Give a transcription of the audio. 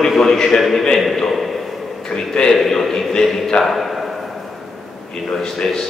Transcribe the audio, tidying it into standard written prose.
L'unico discernimento, criterio di verità in noi stessi.